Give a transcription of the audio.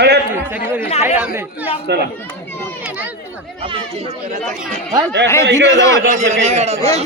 चला. ए, इकडे जाऊ, जाऊ, इकडे.